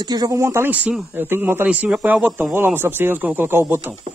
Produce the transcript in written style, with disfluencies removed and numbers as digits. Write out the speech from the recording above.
Aqui eu já vou montar lá em cima. Eu tenho que montar lá em cima e já apanhar o botão. Vou lá mostrar pra vocês onde que eu vou colocar o botão.